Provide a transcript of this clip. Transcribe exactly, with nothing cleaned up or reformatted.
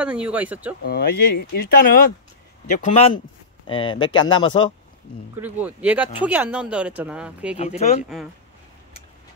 하는 이유가 있었죠? 어, 이제 일단은 이제 그만, 예, 몇 개 안 남아서. 음. 그리고 얘가 촉이 안 나온다 그랬잖아. 그 얘기 해드려야지. 응.